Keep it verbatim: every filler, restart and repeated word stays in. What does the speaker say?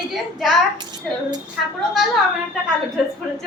এই যে যা ঠাকুরও কালো, আমার একটা কালো ড্রেস পরেছে।